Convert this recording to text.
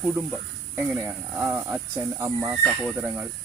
കുടുംബം എങ്ങനെയാണ്? അച്ഛൻ, അമ്മ, സഹോദരങ്ങൾ?